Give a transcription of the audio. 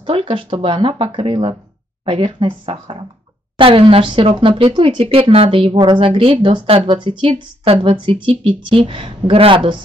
Столько, чтобы она покрыла поверхность сахара. Ставим наш сироп на плиту, и теперь надо его разогреть до 120-125 градусов.